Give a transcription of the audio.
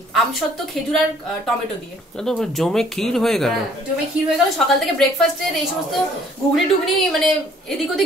আমসত্ত্ব, খেজুর আর টমেটো দিয়ে। জমে ক্ষীর হয়ে গেল। হ্যাঁ, জমে ক্ষীর হয়ে গেল। সকাল থেকে ব্রেকফাস্টের এই সমস্ত ঘুগনি টুগনি মানে এদিক ওদিক।